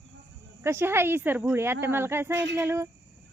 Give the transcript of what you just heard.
कशी हाय इसर भुळी? आता मला काय सांगितलेलं?